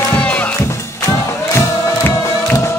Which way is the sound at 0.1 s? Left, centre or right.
Centre.